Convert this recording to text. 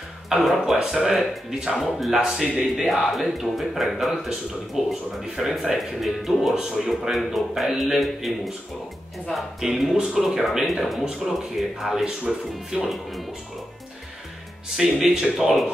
Allora può essere, diciamo, la sede ideale dove prendere il tessuto adiposo. La differenza è che nel dorso io prendo pelle e muscolo. Esatto. E il muscolo chiaramente è un muscolo che ha le sue funzioni come muscolo. Se invece tolgo